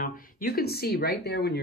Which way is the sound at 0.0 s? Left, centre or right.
Left.